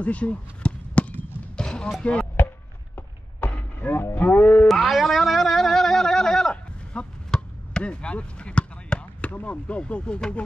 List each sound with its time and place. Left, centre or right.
0.0 s basketball bounce: left
1.6 s a sound: centre
2.0 s speech: left
3.3 s vehicle: left
3.8 s cattle: left
4.6 s music: centre
6.5 s a sound: left
7.3 s chop: left
9.3 s speech: left